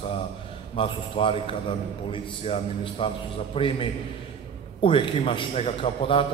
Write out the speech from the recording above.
Masu stvari kada mi policija, ministarstvo zaprimi, uvijek imaš nekakav podatak.